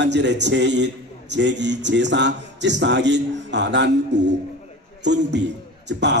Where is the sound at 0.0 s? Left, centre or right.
Right.